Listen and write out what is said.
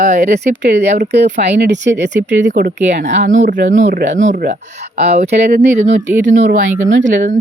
Receipt എഴുതി അവർക്ക് ഫൈനടിച്ച് receipt എഴുതി കൊടുക്കുകയാണ്. 100 രൂപ, 100 രൂപ, 100 രൂപ. ചിലരിൽ നിന്ന് 200 വാങ്ങിക്കുന്നു, ചിലരിൽ നിന്ന്.